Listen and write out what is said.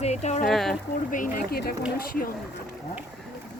এটা ওরা অফার করবেই নাকি, এটা কোনো শিওর।